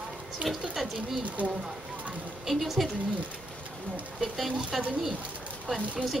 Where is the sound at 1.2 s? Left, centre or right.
Right.